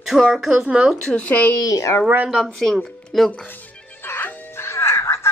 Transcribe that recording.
To our Cozmo to say a random thing. Look.